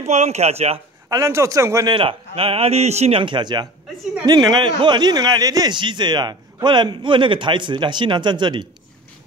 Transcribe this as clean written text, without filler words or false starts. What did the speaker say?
一般拢徛遮，啊，咱做证婚的啦。来，啊，你新娘徛遮，你两个，无，你两个来练习者啦。我来问那个台词，来，新娘站这里。